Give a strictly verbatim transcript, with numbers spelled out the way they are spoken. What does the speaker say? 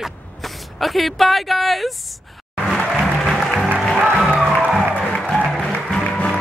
Okay, bye guys!